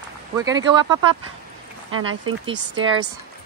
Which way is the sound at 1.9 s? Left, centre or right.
Right.